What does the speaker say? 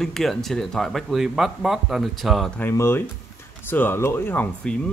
Linh kiện trên điện thoại BlackBerry Passport đang được chờ thay mới, sửa lỗi hỏng phím.